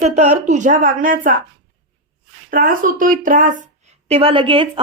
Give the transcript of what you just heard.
तर तुझ्या वागण्याचा त्रास होतोय, त्रास. तेव्हा लगेच.